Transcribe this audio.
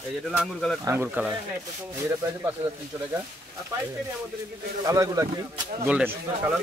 এই যেটা হলো আঙ্গুর কালার। আঙ্গুর কালার। এটা প্রাইস 5300 টাকা। কালারগুলো কি? গোল্ডেন। কালার।